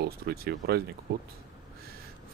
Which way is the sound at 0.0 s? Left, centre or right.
Right.